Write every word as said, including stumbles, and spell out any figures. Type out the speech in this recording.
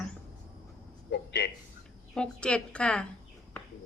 หกเจ็ด หกเจ็ดค่ะ